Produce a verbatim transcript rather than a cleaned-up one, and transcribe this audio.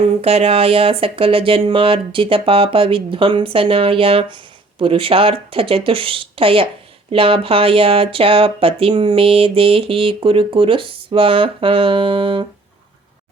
ಶಂಕರಾಯ ಸಕಲಜನ್ಮಾರ್ಜಿತಪಾಪವಿಧ್ವಂಸನಾಯ ಪುರುಷಾರ್ಥಚತುಷ್ಟಯ ಲಾಭಾಯ ಚ ಪತಿಂ ಮೇ ದೇಹಿ ಕುರು ಕುರು ಸ್ವಾಹ.